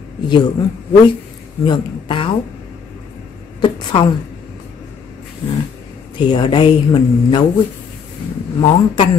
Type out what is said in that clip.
Dưỡng huyết, nhuận táo, tích phong. Thì ở đây mình nấu món canh.